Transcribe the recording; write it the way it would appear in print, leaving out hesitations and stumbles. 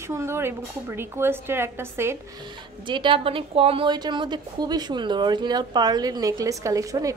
সুন্দর এবং খুব রিকোয়েস্টের একটা সেট, যেটা মানে কম ওয়েটের মধ্যে খুবই সুন্দর অরিজিনাল পার্লের নেকলেস কালেকশন।